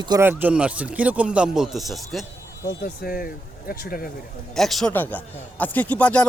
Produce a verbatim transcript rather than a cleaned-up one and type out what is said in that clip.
করার জন্য আসছেন, কিরকম দাম বলতেছে আজকে? বলতেছে একশো টাকা করে। একশো টাকা। আজকে কি বাজার?